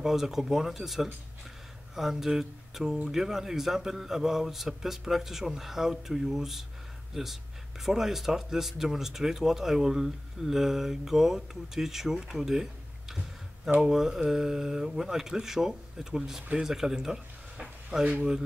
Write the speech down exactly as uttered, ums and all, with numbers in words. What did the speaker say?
About the component itself and uh, to give an example about the best practice on how to use this. Before I start, let's demonstrate what I will uh, go to teach you today. Now, uh, when I click show, it will display the calendar. I will.